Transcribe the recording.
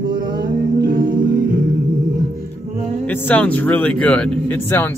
It sounds really good. It sounds